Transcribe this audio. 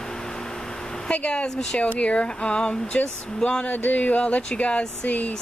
Hey guys, Michelle here. Just wanted to let you guys see